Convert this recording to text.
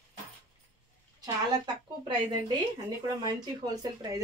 చాలా తక్కువ ప్రైస్ అండి, అన్నీ కూడా మంచి హోల్సేల్ ప్రైస్.